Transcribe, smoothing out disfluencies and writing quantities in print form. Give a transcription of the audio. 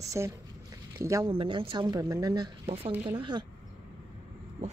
Xem thì dâu mà mình ăn xong rồi mình nên bỏ phân cho nó ha. Bỏ.